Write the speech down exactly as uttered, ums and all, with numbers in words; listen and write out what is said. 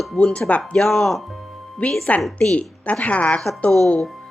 บุญฉบับย่อ วิสันติ ตถาคโต